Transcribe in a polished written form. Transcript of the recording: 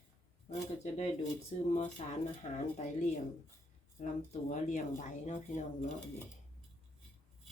มันก็จะได้ดูดซึมเอาสารอาหารไปเลี้ยง ลำตัวเลี้ยงใบเนาะพี่น้องเนาะนี่